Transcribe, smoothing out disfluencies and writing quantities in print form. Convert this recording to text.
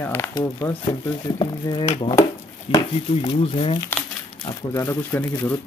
आपको बस simple city है, बहुत easy to use है, आपको ज़्यादा कुछ करने की ज़रूरत।